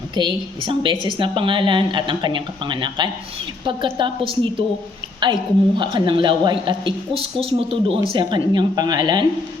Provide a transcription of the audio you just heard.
Okay? Isang beses na pangalan at ang kanyang kapanganakan. Pagkatapos nito ay kumuha ka ng laway at ikuskus mo to doon sa kanyang pangalan.